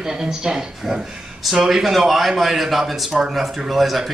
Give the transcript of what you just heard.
That instead. So even though I might have not been smart enough to realize I picked